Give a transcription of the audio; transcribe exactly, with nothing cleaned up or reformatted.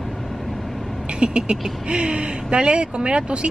Dale de comer a tu osito.